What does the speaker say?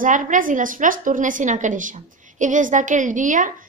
Arbres i les flors tornessin a créixer. I des d'aquell dia.